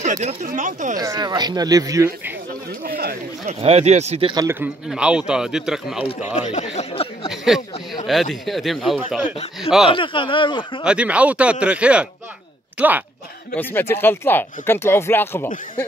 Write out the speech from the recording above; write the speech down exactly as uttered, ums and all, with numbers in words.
هذه راه معوطه. ايوا حنا les vieux. هادي يا سيدي قال لك معوطه، هادي طريق معوطه، هاي هادي هادي معوطه. آه هادي معوطه الطريق ياك. طلع، سمعتي قال طلع، كنطلعوا في العقبة.